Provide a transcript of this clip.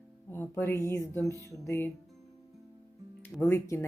переїздом сюди. Великі.